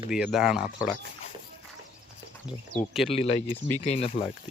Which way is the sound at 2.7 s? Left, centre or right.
Centre.